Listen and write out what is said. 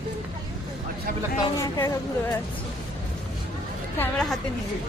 আমি একা একা ঘুরে বেড়াচ্ছি ক্যামেরা হাতে নিয়ে।